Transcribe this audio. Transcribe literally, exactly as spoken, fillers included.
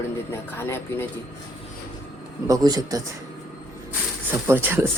देत नाही खाण्यापिण्याची. बघू शकतात सफरचंद.